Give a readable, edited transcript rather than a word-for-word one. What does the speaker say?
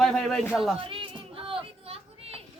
সবাই পাইবা ইনশাল্লাহ।